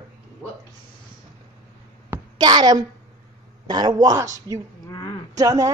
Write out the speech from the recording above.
Whoops. Got him! Not a wasp, you dumbass.